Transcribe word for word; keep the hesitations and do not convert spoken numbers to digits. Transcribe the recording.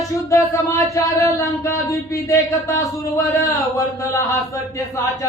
शुद्ध समाचार लंका द्वीपी देखता सुरवर, वर्तला हा सत्य साचा.